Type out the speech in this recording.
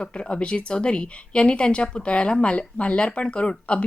Doctor Abhijit Chaudhari यांनी त्यांच्या पुतळ्याला माल्यार्पण करून.